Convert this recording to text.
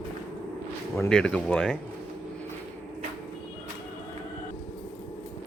வண்டி எடுக்க போகிறேன்.